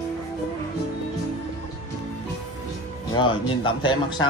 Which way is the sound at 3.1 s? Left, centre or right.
Centre.